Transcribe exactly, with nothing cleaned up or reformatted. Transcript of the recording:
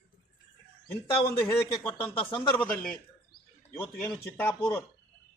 ಇಂಥ ಒಂದು ಹೇಳಿಕೆ ಕೊಟ್ಟಂಥ ಸಂದರ್ಭದಲ್ಲಿ ಇವತ್ತು ಏನು ಚಿತ್ತಾಪುರ.